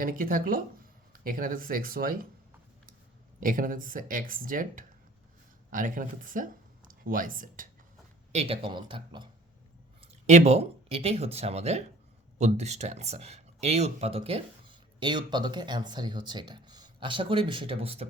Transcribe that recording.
এখানে কি থাকলো? এখানে থাকতেছে এক্স ওয়াই, এখানে থাকতেছে এক্স জেড, আর এখানে থাকতেছে ওয়াই জেড। এইটা কমন থাকলো এবং এটাই হচ্ছে আমাদের উদ্দিষ্ট অ্যান্সার। এই উৎপাদকের অ্যান্সারই হচ্ছে এটা। আশা করি বিষয়টা বুঝতে।